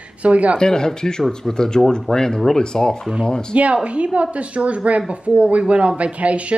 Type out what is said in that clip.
So we got. And I have t-shirts with the George Brand. They're really soft. They're nice. Yeah, he bought this George Brand before we went on vacation.